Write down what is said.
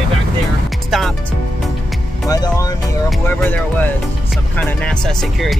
Back there. Stopped by the army or whoever there was, some kind of NASA security.